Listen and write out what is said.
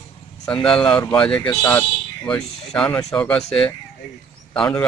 संदल और बाजे के साथ वो शान और शौकत से तांडूर।